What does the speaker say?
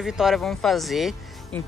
Vitória vão fazer.